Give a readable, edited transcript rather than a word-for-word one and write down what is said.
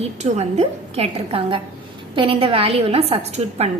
E2 வந்து கேட்டிருக்காங்க. இப்போ இந்த வேல்யூலாம் சப்ஸ்டியூட் பண்ணுறோம்.